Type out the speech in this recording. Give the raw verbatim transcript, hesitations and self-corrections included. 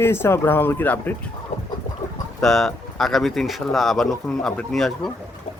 এই হচ্ছে আমার ব্রাহ্মা মুরগির আপডেট। তা আগামীতে ইনশাল্লাহ আবার নতুন আপডেট নিয়ে আসবো।